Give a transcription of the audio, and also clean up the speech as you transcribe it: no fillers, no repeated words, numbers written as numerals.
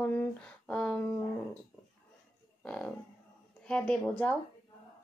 হ্যাঁ দেবো, যাও।